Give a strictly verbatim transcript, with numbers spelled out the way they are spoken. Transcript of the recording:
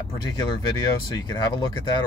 Particular video, so you can have a look at that.